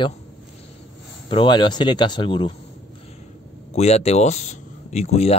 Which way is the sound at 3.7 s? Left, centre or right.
Left.